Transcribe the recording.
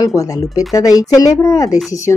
Guadalupe Taddei, celebra la decisión